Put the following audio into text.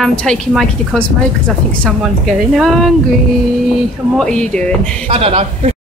I'm taking Mikey to Cosmo because I think someone's getting hungry. And what are you doing? I don't know.